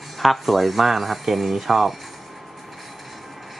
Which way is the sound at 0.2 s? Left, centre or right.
Centre.